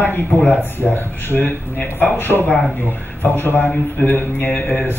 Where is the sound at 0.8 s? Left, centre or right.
Centre.